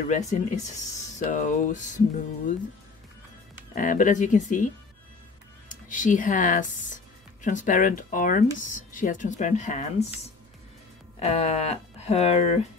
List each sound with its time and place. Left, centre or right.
0.3 s speech: left
1.3 s music: left
3.7 s music: left
5.7 s speech: left
7.4 s music: left
8.9 s speech: left